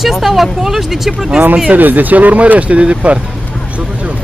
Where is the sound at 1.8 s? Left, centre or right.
Right.